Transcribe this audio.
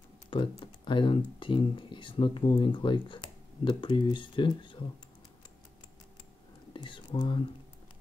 But I don't think it's not moving like the previous two. So this one.